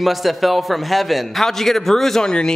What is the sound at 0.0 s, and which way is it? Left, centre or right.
A man's voice, centre.